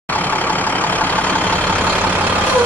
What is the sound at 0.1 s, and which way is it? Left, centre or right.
Vehicle, centre.